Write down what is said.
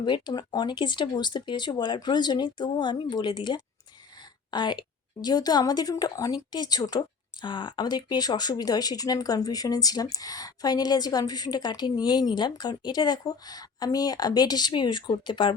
Bed তোমরা অনেকে যেটা বুঝতে পেরেছো, বলার প্রয়োজন নেই, তবুও আমি বলে দিলাম। আর যেহেতু আমাদের রুমটা অনেকটাই ছোটো, আমাদের বেশ অসুবিধা হয়, সেই জন্য আমি কনফিউশনে ছিলাম। ফাইনালি আজকে কনফিউশনটা কাটিয়ে নিয়েই নিলাম, কারণ এটা দেখো আমি বেড হিসেবে ইউজ করতে পারবো।